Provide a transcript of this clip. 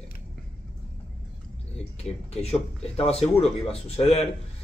Que yo estaba seguro que iba a suceder.